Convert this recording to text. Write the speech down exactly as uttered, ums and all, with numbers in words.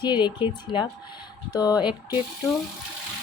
রেখেছিলাম, তো একটু একটু।